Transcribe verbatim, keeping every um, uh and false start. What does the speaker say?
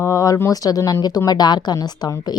Almost ಅದು ನನಗೆ ತುಂಬ ಡಾರ್ಕ್ ಅನ್ನಿಸ್ತಾ ಉಂಟು.